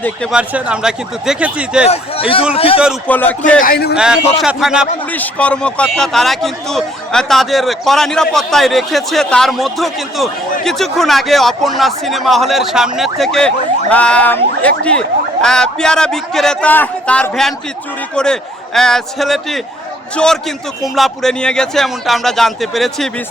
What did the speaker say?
দেখতে পাচ্ছেন, আমরা কিন্তু দেখেছি যে ঈদ উল ফিতর উপলক্ষে খোকসা থানা পুলিশ কর্মকর্তা তারা কিন্তু তাদের কড়া নিরাপত্তায় রেখেছে। তার মধ্যেও কিন্তু কিছুক্ষণ আগে অপর্ণা সিনেমা হলের সামনে থেকে একটি পেয়ারা বিক্রেতা তার ভ্যানটি চুরি করে ছেলেটি চোর কিন্তু কমলাপুরে নিয়ে গেছে, এমনটা আমরা জানতে পেরেছি।